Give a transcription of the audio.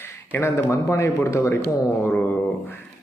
ஏன்னா இந்த மண்பானையை பொறுத்த வரைக்கும் ஒரு